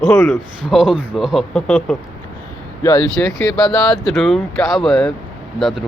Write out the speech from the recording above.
Ale faza. Ja już się chyba nadrunkałem.